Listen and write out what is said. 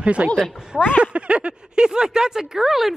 He's like, Holy crap. He's like, that's a girl in